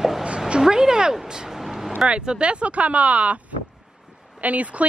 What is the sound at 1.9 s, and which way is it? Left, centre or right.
Speech, right.